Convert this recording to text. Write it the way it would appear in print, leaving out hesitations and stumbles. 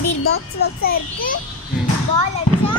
Box பாக்ஸா இருக்கு. பால் அடிச்சா.